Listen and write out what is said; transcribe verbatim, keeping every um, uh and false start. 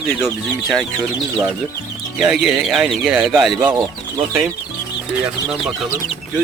O bizim bir tane körümüz vardı. Ya gene aynen gene galiba o. Bakayım. Şöyle yakından bakalım.